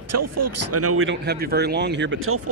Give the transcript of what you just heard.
Tell folks, I know we don't have you very long here, but tell